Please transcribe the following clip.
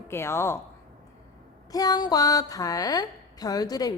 볼게요. 태양과 달, 별들의